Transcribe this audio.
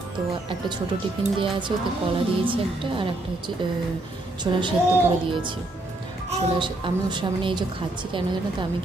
তো একটা ছোটো টিফিন দেওয়া আছে, ওতে কলা দিয়েছি একটা, আর একটা হচ্ছে ছোলা সেদ্ধ করে দিয়েছি। ছোলা আমি ওর সামনে এই যে খাচ্ছি কেন জানো তো, আমি।